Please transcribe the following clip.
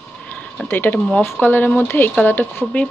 তো এটা একটা মফ কালারের মধ্যে, এই কালারটা খুবই